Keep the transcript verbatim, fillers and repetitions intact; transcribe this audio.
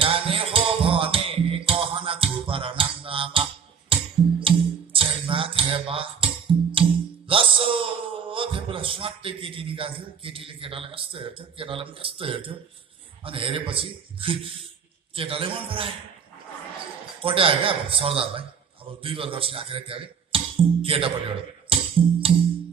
जाने हो भने गहना थुपर नाङ्गामा च्याइमा थेबा लसो फेपुला स्वाट्टै केटी निकाल्थ्यो। केटीले केटालाई यस्तो हेर्थ्यो, केटालाई पनि यस्तो हेर्थ्यो। अनि हेरेपछि केटाले मन परायो, पट्यायो क्या अब सरदारलाई। अब दुई वर्ष राखेर त्यहाँदेखि केटापट्टिबाट।